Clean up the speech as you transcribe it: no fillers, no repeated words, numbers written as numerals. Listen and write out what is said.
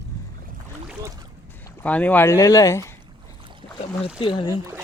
पाणी वाढलेलं आहे, आता भरती झाली.